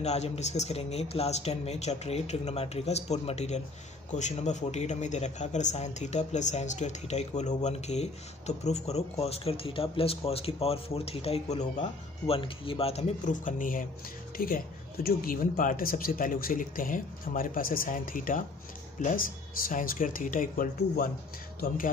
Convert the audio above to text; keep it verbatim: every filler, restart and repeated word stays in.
आज हम डिस्कस करेंगे क्लास टेन में chapter eight trigonometry का support material. Question number forty eight हमें दे रखा है, अगर sine theta plus sine square theta equal हो वन के तो प्रूफ करो cos square theta plus cos की power four theta equal होगा वन के। ये बात हमें प्रूफ करनी है, ठीक है। तो जो गिवन पार्ट है सबसे पहले उसे लिखते हैं। हमारे पास है sine theta plus sine square theta equal to one. तो हम क्या